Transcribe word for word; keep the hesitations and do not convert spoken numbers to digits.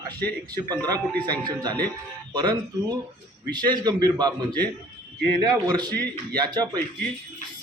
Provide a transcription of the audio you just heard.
असे एकशे पंधरा कोटी सँक्शन झाले. परंतु विशेष गंभीर बाब म्हणजे गेल्या वर्षी याच्यापैकी.